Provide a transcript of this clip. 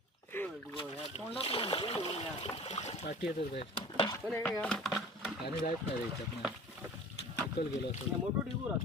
काठी येतात बाहेर. आणि जायच नाही रे याच्यात ना, चिखल गेलो असं. मोठं ढिगूर.